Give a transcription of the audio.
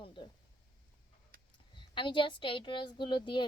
সুন্দর। আমি জাস্ট এই ড্রেসগুলো দিয়ে।